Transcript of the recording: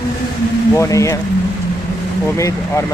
वो नहीं है उम्मीद। और।